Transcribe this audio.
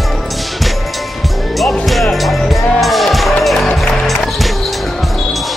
Dobrze!